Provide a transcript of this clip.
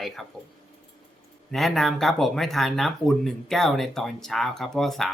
ครับผม แนะนำครับผมให้ทานน้ำอุ่น1แก้วในตอนเช้าครับเพราะสา